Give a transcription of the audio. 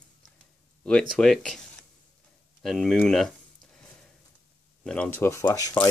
Litwick, and Moona. Then onto a Flash Fire.